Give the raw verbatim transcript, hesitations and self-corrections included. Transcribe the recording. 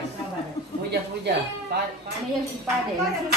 Puja, puja. Pa- Ini yang si Pade.